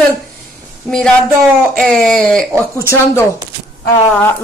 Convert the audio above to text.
Mirando o escuchando a